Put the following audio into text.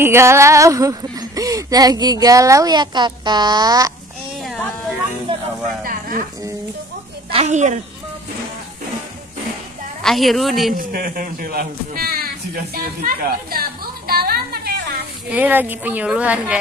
Galau. Lagi galau ya kakak. Iya. Akhirudin. Ini lagi penyuluhan guys.